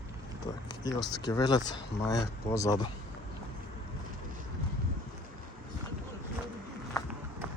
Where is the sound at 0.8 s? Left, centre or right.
Centre.